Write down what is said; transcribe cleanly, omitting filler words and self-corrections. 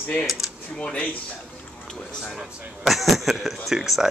There, 2 more days. Too excited. Too excited.